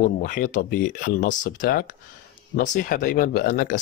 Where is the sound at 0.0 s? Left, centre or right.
Left.